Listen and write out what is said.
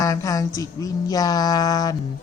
างทางจิตวิญญาณ